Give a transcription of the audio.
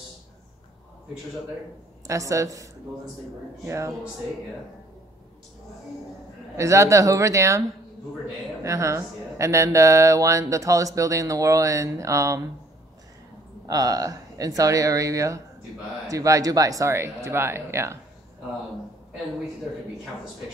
Pictures up there? SF. The Golden State Bridge. Yeah. Golden State, yeah. Is that the Hoover Dam? Hoover Dam. Uh-huh. Yes, yeah. And then the tallest building in the world in Saudi Arabia. Dubai. Dubai, sorry. Dubai, Yeah. And there could be countless pictures.